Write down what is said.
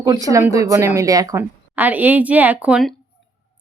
করছিলাম দুই বোনে মিলে এখন। আর এই যে এখন।